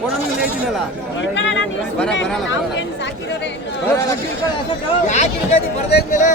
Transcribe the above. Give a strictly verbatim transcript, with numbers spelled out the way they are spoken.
ಬರ ಬರಲ್ಲ. ಯಾಕೆ ಹಿಡ್ಕತಿ ಬರ್ದೇ ಇದ್ಮೇಲೆ?